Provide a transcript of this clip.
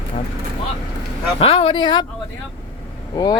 ครับ ครับ อ้าวสวัสดีครับ เอาสวัสดีครับ โอ้